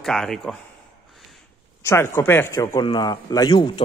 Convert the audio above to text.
Carico. C'ha il coperchio con l'aiuto.